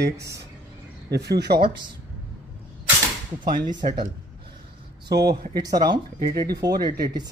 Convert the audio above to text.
Takes a few shots to finally settle. So it's around 884, 886.